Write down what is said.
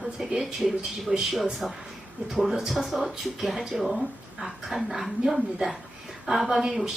것에게 죄를 뒤집어 씌워서 돌로 쳐서 죽게 하죠. 악한 악녀입니다. 아방의 욕심.